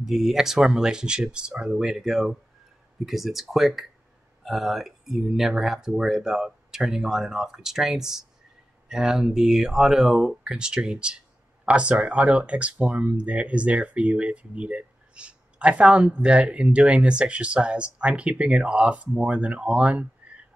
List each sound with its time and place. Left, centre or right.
0.0 s speech: centre